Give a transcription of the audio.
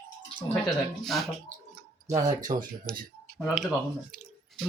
খাইতে থাক, না খাও। না থাক, সমস্যা হয়েছে। লজ্জা পাবো না।